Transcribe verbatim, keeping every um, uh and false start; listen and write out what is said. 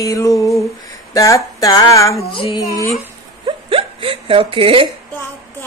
Da tarde. É o quê?